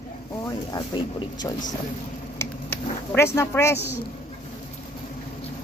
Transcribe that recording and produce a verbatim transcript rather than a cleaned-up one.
Oy, our favorite choice. Fresh na fresh.